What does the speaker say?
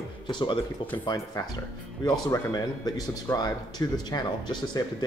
just so other people can find it faster. We also recommend that you subscribe to this channel just to stay up to date.